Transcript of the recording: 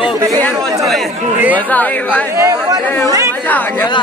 मजा आ गया।